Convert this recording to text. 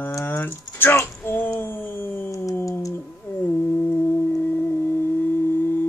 Jump! Ooh. Ooh.